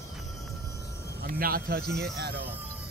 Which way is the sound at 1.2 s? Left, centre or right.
Right.